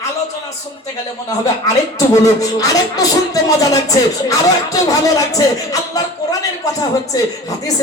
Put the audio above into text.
আলোচনা শুনতে গেলে মনে হবে আরেকটু বলুক, আরেকটু শুনতে মজা লাগছে, আরো একটু ভালো লাগছে। আল্লাহর কোরআনের কথা হচ্ছে, হাদিসের।